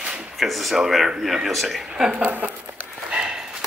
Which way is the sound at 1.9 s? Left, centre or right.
Centre.